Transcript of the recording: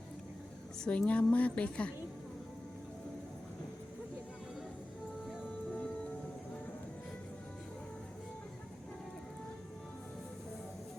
สวยงามมากเลยค่ะ